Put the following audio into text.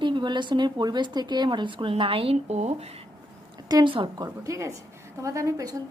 ইভলিউশনের পরিবেশ থেকে model school 9 ও 10 solve করবো, ঠিক আছে? তোমাদের আমি পেছন।